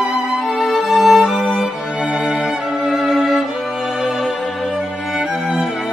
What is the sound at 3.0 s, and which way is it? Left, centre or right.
Violin, centre.